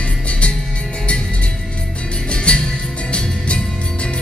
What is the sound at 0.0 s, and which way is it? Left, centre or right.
Music, left.